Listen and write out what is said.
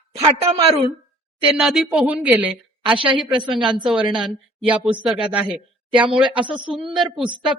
फाटा मारून ते नदी पोहून गेले, अशाही प्रसंगांचं वर्णन या पुस्तकात आहे. त्यामुळे असं सुंदर पुस्तक.